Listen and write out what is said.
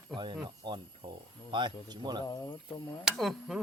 On dhau, pais tsis muaj lawm.